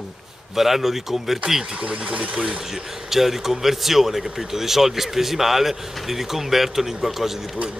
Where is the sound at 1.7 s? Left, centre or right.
Right.